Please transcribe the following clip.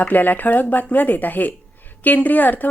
आपल्याला ठळक बातम्या देत आहे. केंद्रीय अर्थ.